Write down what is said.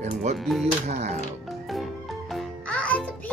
And what do you have? Ah, it's a